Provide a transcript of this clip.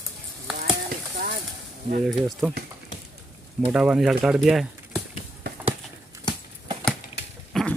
ये देखिए दोस्तों, मोटा पानी झाड़ काट दिया है।